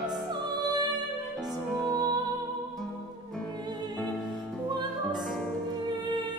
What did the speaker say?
Silence quando.